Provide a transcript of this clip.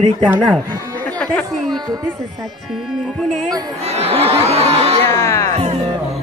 Li cas na? Tab sis kuv twb xav xav chiv nws thiab ne.